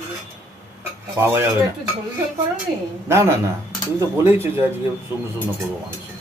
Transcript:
পাওয়া যাবে না। একটু ঝোল ঝোল করোনি? না না না, তুমি তো বলেইছো যে আজকে শুকনো শুকনো করবো মাংস।